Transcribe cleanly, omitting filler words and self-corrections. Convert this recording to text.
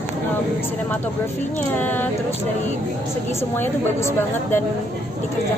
Sinematografinya, terus dari segi semuanya tuh bagus banget dan dikerjakan.